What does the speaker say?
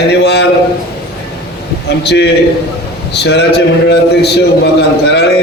मान्यवर आमचे शहराचे मंडळाध्यक्ष उमाकांत कराळे.